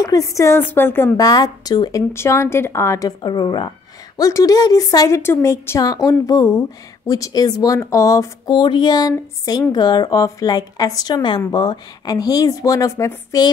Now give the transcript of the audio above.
Crystals, welcome back to Enchanted Art of Aurora. Well, today I decided to make Cha Eunwoo, which is one of Korean singer of like Astro member, and he is one of my